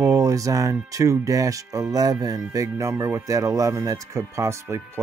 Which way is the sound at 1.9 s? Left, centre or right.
Right.